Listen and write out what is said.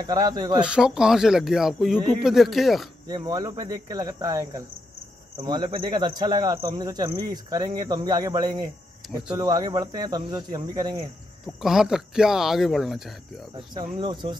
करा तो एक तो शौक कहाँ से लग गया आपको? यूट्यूब पे देख के या? ये मोबाइलों पे देख के लगता है अंकल। तो मोबाइलों पे देखा तो अच्छा लगा, तो हमने सोचा हम भी करेंगे तो हम भी आगे बढ़ेंगे। तो लोग आगे बढ़ते हैं तो हम भी सोचे हम भी करेंगे। तो कहाँ तक क्या आगे बढ़ना चाहते हो आप? अच्छा, हम लोग सोचते।